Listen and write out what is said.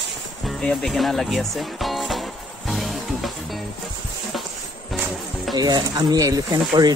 এয়া বেঙেনা লাগি আছে। এয়া আমি এলিফেণ্ট কৰিডৰ।